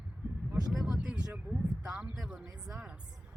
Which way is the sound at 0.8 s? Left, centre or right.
Centre.